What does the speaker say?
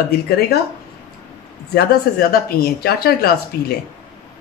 दिल करेगा ज़्यादा से ज़्यादा पिएँ, 4-4 ग्लास पी लें।